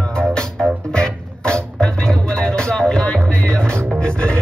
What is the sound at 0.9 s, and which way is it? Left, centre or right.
Music, centre.